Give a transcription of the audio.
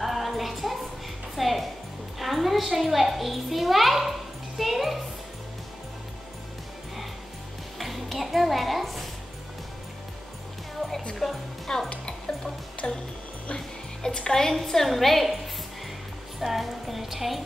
Lettuce. So I'm going to show you an easy way to do this. Get the lettuce. Now it's grown out at the bottom. It's grown some roots. So I'm going to take